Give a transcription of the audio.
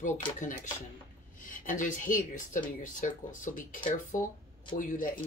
Broke your connection. And there's haters still in your circle. So be careful who you let in.